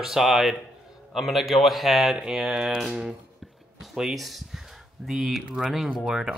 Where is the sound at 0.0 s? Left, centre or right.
Centre.